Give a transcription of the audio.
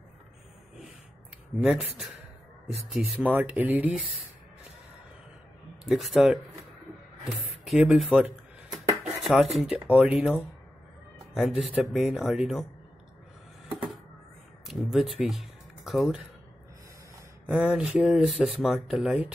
Next is the smart LEDs. Next are the cable for charging the Arduino, and this is the main Arduino which we code. And here is the smart light.